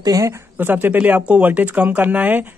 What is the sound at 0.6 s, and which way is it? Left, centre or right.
Speech, right.